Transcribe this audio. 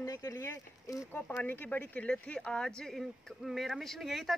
के लिए इनको पानी की बड़ी किल्लत थी। आज मेरा मिशन यही था।